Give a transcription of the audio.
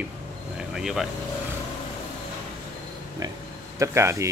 Đấy, là như vậy. Đấy. Tất cả thì.